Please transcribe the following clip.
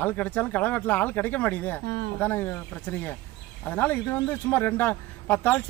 ஆள் கிடைச்சாலும் களை வெட்டலாம், ஆள் கிடைக்க மாட்டேங்குதே, அதானே பிரச்சனையே. அதனால இது வந்து சும்மா 2 10 ஆள்.